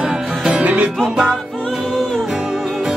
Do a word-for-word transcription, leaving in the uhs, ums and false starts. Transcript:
Mimi pumbavu.